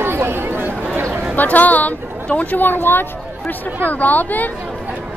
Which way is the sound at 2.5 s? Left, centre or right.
Left.